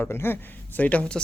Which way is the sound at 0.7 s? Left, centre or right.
Left.